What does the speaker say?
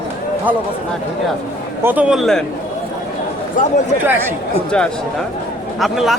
ভালো কথা। না, ঠিক আছে। কত বললেন? 85। 85 না? আপনি লাস্ট।